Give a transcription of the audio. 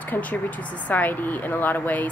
Contribute to society in a lot of ways.